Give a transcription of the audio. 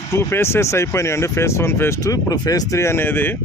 2 faces అయిపోయినాయండి, phase 1, phase 2. ఇప్పుడు phase 3 అనేది.